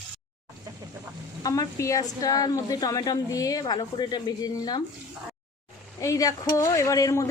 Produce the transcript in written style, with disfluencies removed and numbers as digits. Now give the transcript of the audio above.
আমার পেঁয়াজটার মধ্যে টমেটো দিয়ে ভালো করে এটা ভেজে নিলাম। এই দেখো, এবার এর মধ্যে।